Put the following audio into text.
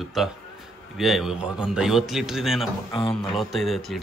ಇದೆ ಇವಾಗ ಒಂದು 50 ಲೀಟ್ರ್ ಇದೇನಪ್ಪ, 45-50 ಲೀಟ್ರ್.